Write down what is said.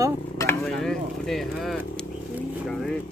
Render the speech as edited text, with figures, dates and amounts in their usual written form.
Đê ha.